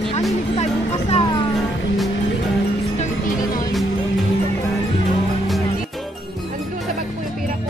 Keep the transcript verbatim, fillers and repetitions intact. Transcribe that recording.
Ano, ligo tayo bukas ah. six thirty, gano'n. Andun sa bag ko yung pera ko.